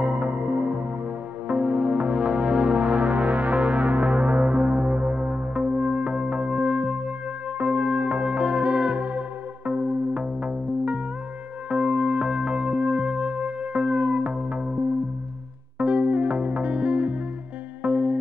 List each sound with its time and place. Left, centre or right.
0.0 s music: right
15.8 s music: right